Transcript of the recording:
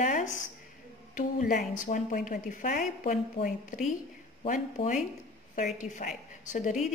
Plus two lines, 1.25, 1.3, 1.35. So the reading